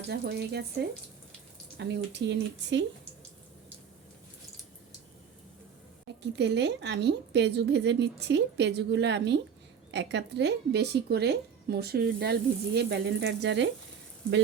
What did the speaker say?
ভাজা হয়ে গেছে, আমি উঠিয়ে নিচ্ছি। একই তেলে আমি পেঁয়াজু ভেজে নিচ্ছি। পেঁয়াজুগুলো আমি একাত্রে বেশি করে মসুরির ডাল ভিজিয়ে ব্লেন্ডার জারে।